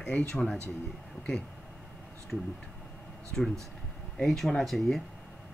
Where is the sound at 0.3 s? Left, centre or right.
Centre.